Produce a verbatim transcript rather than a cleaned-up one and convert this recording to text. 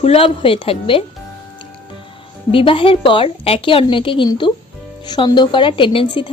সুলভ হয়ে থাকবে। বিবাহের পর একে অন্যকে কিন্তু সন্দেহ করার টেন্ডেন্সি।